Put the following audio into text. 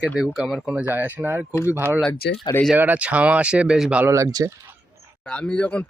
দেখুক, আমার কোনো যায় আসে না। আর খুবই ভালো লাগছে। আর এই জায়গাটা ছাওয়া আসে, বেশ ভালো লাগছে। আমি যখন